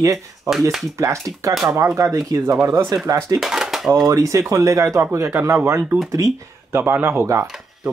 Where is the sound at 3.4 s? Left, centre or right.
Centre.